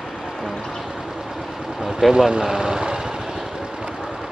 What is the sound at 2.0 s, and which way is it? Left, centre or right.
Speech, centre.